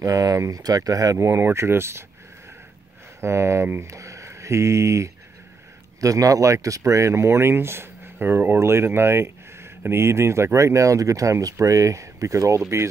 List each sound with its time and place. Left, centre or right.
0.0 s speech: right
3.2 s speech: right
3.8 s speech: right